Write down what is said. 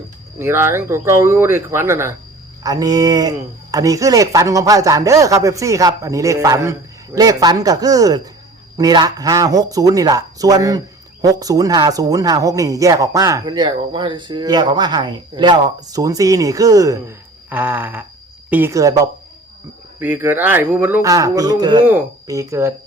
นี่ล่ะยังตัวเก่าอยู่เด็กฝันน่ะนะ อันนี้ อืม อันนี้คือเลขฝันของพระอาจารย์เด้อครับ FC ครับ อันนี้เลขฝัน แม่น เลขฝันก็คือ นี่ละ560นี่ละส่วน แม่น 60 50 56นี่แยกออกมา เพิ่นแยกออกมาซื่อๆ แยกออกมาให้แล้ว04นี่คือ ปีเกิดบอก ปีเกิดอ้ายผู้บรรลุผู้บรรลุ ปีเกิด ฮู้ ปีเกิด